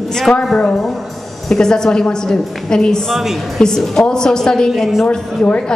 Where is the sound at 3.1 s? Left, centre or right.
Centre.